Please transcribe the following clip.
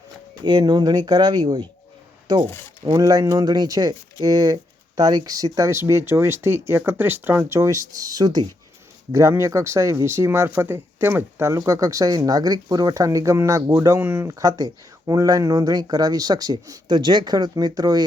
એ નોંધણી કરાવી હોય તો ઓનલાઈન નોંધણી છે એ તારીખ 27/2/24થી 31/3/24 સુધી ગ્રામ્ય કક્ષાએ વીસી મારફતે તેમજ તાલુકા કક્ષાએ નાગરિક પુરવઠા નિગમના ગોડાઉન ખાતે ઓનલાઈન નોંધણી કરાવી શકશે. તો જે ખેડૂત મિત્રોએ